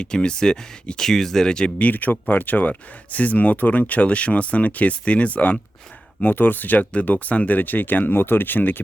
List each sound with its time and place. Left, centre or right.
0.0 s speech: left
1.5 s speech: left
1.8 s speech: left
6.2 s speech: left